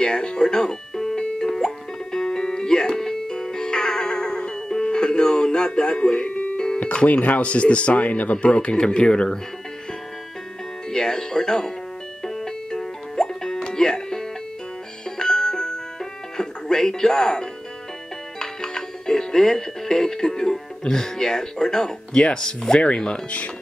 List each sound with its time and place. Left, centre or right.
0.0 s music: centre
7.1 s speech: left
8.5 s speech: left
10.9 s speech: centre
12.2 s music: centre
20.8 s speech: centre